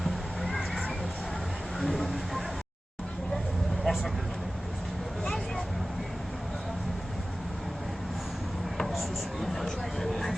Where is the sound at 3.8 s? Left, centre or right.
Centre.